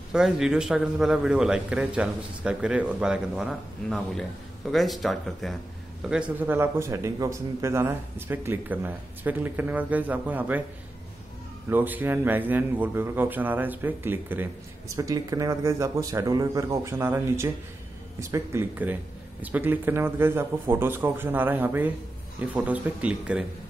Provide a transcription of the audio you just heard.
तो guys video start करने से पहले वीडियो को लाइक करें, चैनल को सब्सक्राइब करें और बेल आइकन दबाना ना भूलें। तो गाइस स्टार्ट करते हैं। तो गाइस सबसे पहले आपको सेटिंग के ऑप्शन पे जाना है, इस पर क्लिक करना है। इस पर क्लिक करने के बाद गाइस आपको यहाँ पे lock screen and magazine and wallpaper का ऑप्शन आ रहा है, इस पर क्लिक करें। इस पर क्लिक करने के बाद गाइस आपको शेडो वॉलपेपर का ऑप्शन आ रहा है नीचे, इस पर क्लिक करें। इस पर क्लिक करने के बाद गाइस आपको फोटोज़ का ऑप्शन आ रहा है, यहाँ पे ये फोटोज़ पे क्लिक करें।